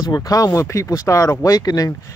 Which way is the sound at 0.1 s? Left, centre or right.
Left.